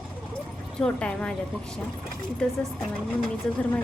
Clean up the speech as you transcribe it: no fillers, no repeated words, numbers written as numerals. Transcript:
छोटा आहे माझ्यापेक्षा. तिथंच असतं माझ्या मम्मीचं घर. माझ्या.